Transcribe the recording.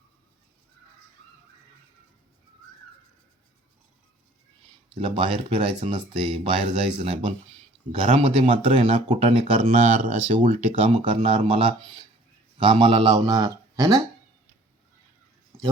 तिला बाहेर फिरायचं नसते, बाहेर जायचं नाही, पण घरामध्ये मात्र आहे ना कुटाने करणार, असे उलटे कामं करणार, मला कामाला लावणार, है ना?